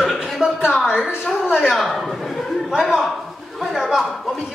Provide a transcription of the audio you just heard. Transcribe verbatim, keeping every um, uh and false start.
你们赶上了呀！来吧，快点吧，我们。